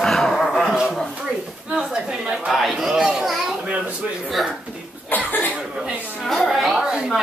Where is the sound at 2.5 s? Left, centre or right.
Centre.